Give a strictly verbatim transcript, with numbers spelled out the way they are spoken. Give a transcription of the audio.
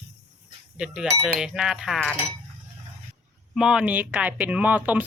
เดือดๆเลยน่าทาน หม้อนี้กลายเป็นหม้อต้ม